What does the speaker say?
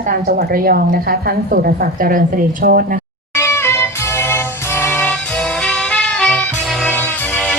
การจังหวัดระยองนะคะ ท่านสุรศักดิ์เจริญสิริโชตินะคะ